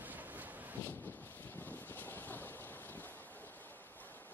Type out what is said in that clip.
(no speech)